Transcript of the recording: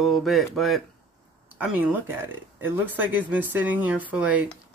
A little bit, but I mean, look at it. It looks like it's been sitting here for like